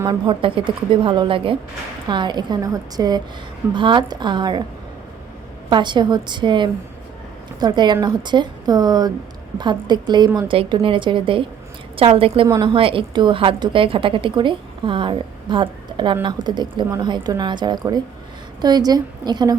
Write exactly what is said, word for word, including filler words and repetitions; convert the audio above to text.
আমার ভর্তা খেতে খুবই ভালো লাগে। আর এখানে হচ্ছে ভাত, আর পাশে হচ্ছে তরকারি রান্না হচ্ছে। তো ভাত দেখলেই মন চায় একটু নেড়ে চেড়ে দেই, চাল দেখলে মনে হয় একটু হাত ঢুকায় ঘাটাঘাটি করি, আর ভাত রান্না হতে দেখলে মনে হয় একটু নাড়াচাড়া করি। তো এই যে এখানে।